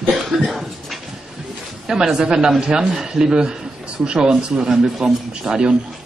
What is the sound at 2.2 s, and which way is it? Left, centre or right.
Speech, centre.